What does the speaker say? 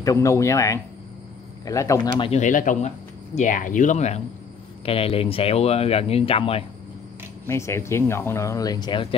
Trung nu nha các bạn. Cây lá trung á, mà chứ thủy lá trung á, già dữ lắm các bạn. Cây này liền sẹo gần như trăm rồi. Mấy sẹo chuyển ngọn rồi nó liền sẹo.